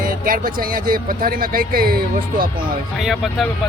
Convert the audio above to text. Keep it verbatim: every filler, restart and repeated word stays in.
ત્યાર પછી અહીંયા જે પથારીમાં કઈ કઈ વસ્તુ આપવામાં આવે છે? અહીંયા પથ્થર.